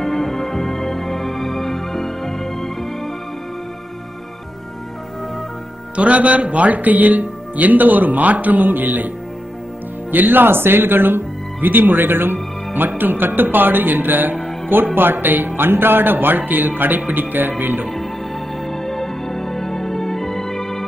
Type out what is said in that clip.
துறவர் வாழ்க்கையில் எந்த ஒரு மாற்றமும் இல்லை. எல்லா செயல்களும் விதிமுறைகளும் மற்றும் கட்டுப்பாடு என்ற கோட்பாட்டை அன்றாட வாழ்க்கையில் கடைபிடிக்க வேண்டும்.